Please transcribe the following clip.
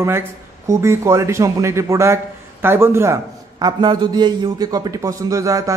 Max খুবই quality সম্পূর্ণ একটি প্রোডাক্ট। তাই বন্ধুরা, আপনার যদি এই ইউকে কপিটি পছন্দ হয়ে যায়, তাহলে।